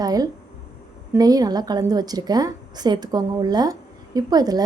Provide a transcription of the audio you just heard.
Oil நெய் நல்லா கலந்து வச்சுருக்கேன், சேர்த்துக்கோங்க உள்ள. இப்போ இதில்